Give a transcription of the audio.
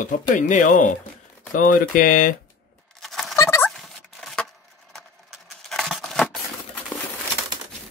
덮여 있네요. 그래서 이렇게.